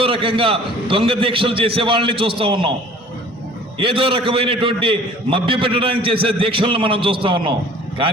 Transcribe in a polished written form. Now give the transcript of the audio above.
రకంగా దొంగ దీక్షలు చేసే వాళ్ళని చూస్తూ ఉన్నాం. ఏదో రకమైనటువంటి మభ్యపెట్టడానికి చేసే దీక్షలను మనం చూస్తూ ఉన్నాం. కానీ